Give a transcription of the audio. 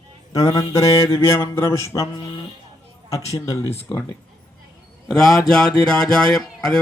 తదనంతరే దివ్యమంత్రపుష్పం అక్షింతలు తీసుకోండి. రాజాదిరాజాయ. అది.